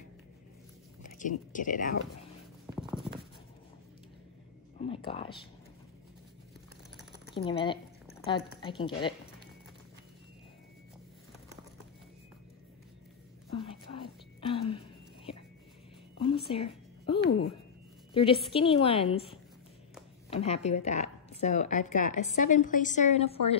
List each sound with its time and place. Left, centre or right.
1.5 s a woman's voice: left
2.6 s writing: centre
4.7 s speech: centre
7.3 s a woman's voice: centre
13.5 s a sound: centre
18.5 s a woman's voice: centre
20.2 s a sound: centre
20.6 s a woman's voice: centre